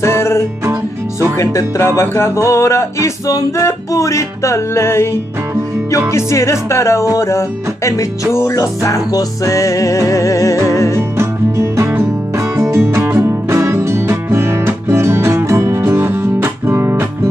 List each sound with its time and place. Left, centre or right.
0.0 s music: left
1.4 s speech: left
6.1 s speech: left
11.0 s music: right